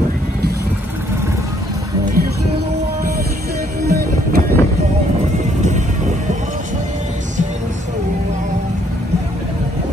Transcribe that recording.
Here's to the ones that didn't make it back home. Ones we ain't seen in so long.